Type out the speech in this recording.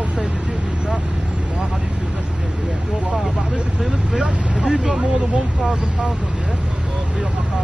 Saying you do need that, right, I need to investigate it. You're fine, but listen to me, listen to me. If you've got more than £1,000 on you, we have the power.